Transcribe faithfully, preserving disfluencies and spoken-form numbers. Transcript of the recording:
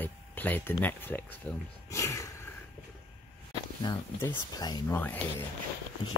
They played the Netflix films. Now, this plane right here, as you